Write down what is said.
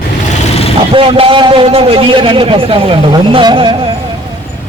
അപ്പോൾ ഉണ്ടാകാൻ പോകുന്ന വലിയ രണ്ട് പ്രശ്നങ്ങളുണ്ട്. ഒന്ന്,